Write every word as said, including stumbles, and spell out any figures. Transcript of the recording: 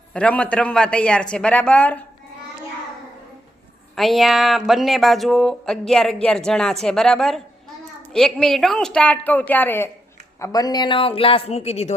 રમત રમવા તૈયાર છે, બરાબર? અહીંયા બંને બાજુ અગિયાર અગિયાર જણા છે, બરાબર? એક મિનિટ, હું સ્ટાર્ટ કહું ત્યારે. આ બંનેનો ગ્લાસ મૂકી દીધો.